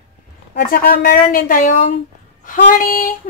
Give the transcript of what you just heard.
At saka meron din tayong honey.